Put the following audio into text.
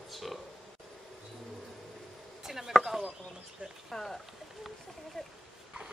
So. Siinä me kauan, kun mä sitten. Missäköhän se?